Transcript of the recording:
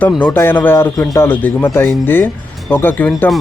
186 quintal దిగుమతి అయింది. ఒక క్వింటం.